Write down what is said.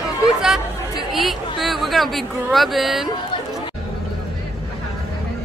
Pizza to eat food. We're gonna be grubbing.